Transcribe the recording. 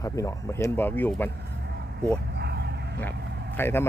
ครับพี่น้อง มาเห็นบ่วิวมัน โอ้ นะครับ ไพรธรรม